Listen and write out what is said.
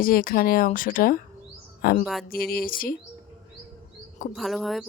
যে এখানে অংশটা আমি বাদ দিয়ে দিয়েছি। খুব ভালোভাবে।